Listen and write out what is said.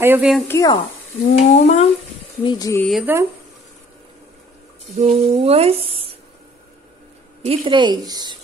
Aí eu venho aqui, ó, uma medida, duas e três.